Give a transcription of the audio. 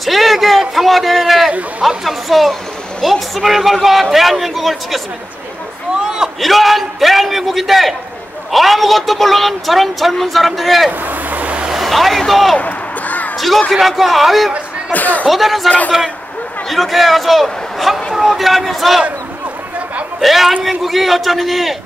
세계 평화대회에 앞장서서 목숨을 걸고 대한민국을 지켰습니다. 이러한 대한민국인데 아무것도 모르는 저런 젊은 사람들의 나이도 지극히 많고 아위 더 되는 사람들 이렇게 해서 함부로 대하면서 대한민국이 어쩌느니.